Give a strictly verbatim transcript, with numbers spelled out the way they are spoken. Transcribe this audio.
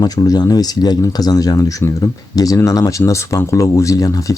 Maç olacağını ve Silyagin'in kazanacağını düşünüyorum. Gecenin ana maçında Subkhankulov Uzilyan hafif.